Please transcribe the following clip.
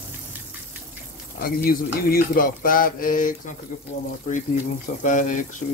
You can use about 5 eggs. I'm cooking for about 3 people, so 5 eggs should be